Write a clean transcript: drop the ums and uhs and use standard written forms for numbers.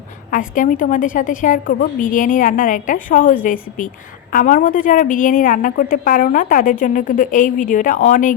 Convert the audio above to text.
আজকে আমি তোমাদের সাথে শেয়ার করব বিরিয়ানি রান্নার একটা সহজ রেসিপি। আমার মতো যারা বিরিয়ানি রান্না করতে পারো না তাদের জন্য কিন্তু এই ভিডিওটা অনেক।